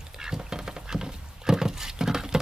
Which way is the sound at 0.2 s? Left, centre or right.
Right.